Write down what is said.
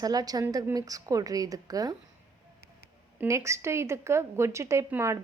ಸಲ ಚಂದಾಗಿ ಮಿಕ್ಸ್ ಕೊಡ್ರಿ ಇದಕ್ಕೆ. ನೆಕ್ಸ್ಟ್ ಇದಕ್ಕೆ ಗೊಜ್ಜು ಟೈಪ್.